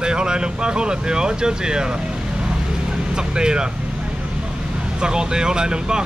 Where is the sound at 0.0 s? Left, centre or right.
Right.